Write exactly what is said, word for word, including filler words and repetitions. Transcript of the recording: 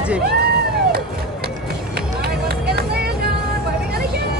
All right, what's it gonna land on? What are we gonna get?